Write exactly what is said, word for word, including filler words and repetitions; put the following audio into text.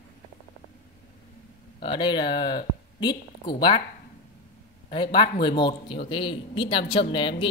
Ở đây là đít củ bát. Đấy, bát mười một thì cái đít nam châm này em nghĩ.